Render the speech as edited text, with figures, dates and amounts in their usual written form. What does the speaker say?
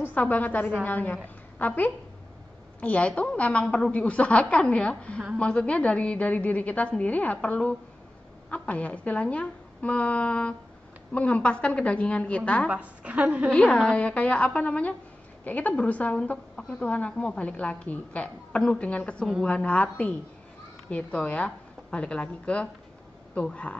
Susah banget cari sinyalnya. Tapi ya itu memang perlu diusahakan ya. Maksudnya dari diri kita sendiri ya perlu apa ya istilahnya menghempaskan kedagingan kita. Menghempaskan. Iya ya, kayak apa namanya? Kayak kita berusaha untuk oke, Tuhan, aku mau balik lagi, kayak penuh dengan kesungguhan hati gitu ya, balik lagi ke Tuhan.